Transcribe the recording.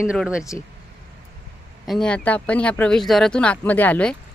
रोडवरची. आणि आता आपण ह्या प्रवेशद्वारातून आतमध्ये आलोय.